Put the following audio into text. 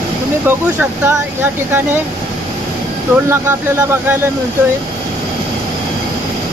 तुम्ही बघू शकता, या ठिकाणी टोल नाका आपल्याला बघायला मिळतोय.